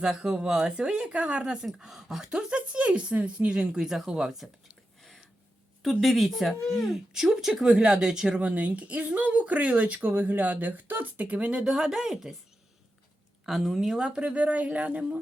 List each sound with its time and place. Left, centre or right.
0.0 s speech: centre
1.6 s speech: centre
2.6 s speech: right
5.8 s speech: centre
7.1 s speech: centre
8.4 s speech: right
11.6 s speech: centre
13.4 s speech: centre
14.0 s speech: right